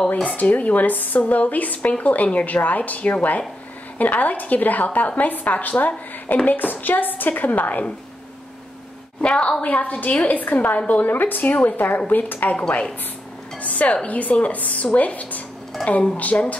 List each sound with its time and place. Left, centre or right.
0.4 s a woman's voice: left
9.2 s a woman's voice: left
9.8 s a woman's voice: left
12.5 s a woman's voice: left
13.6 s speech: left
15.8 s a woman's voice: centre
16.2 s speech: left